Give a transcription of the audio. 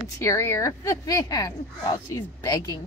Interior of the van while she's begging.